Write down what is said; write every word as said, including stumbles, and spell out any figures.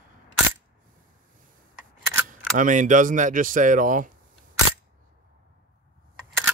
I mean, doesn't that just say it all?